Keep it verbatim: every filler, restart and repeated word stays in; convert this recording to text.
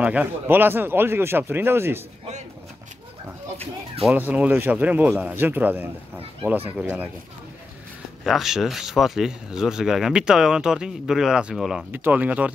Ekan. Bolasini oldiga ushlab turing-da o'zingiz. Bolasini oldiga ushlab turing, bo'ldi, ana jim turadi endi. Ana, bolasini ko'rgandan keyin. Yaxshi, sifatli, zo'r sigir ekan. Bitta oyog'ini torting, bir yo'la rasmga olaman. Bitta oldinga torting.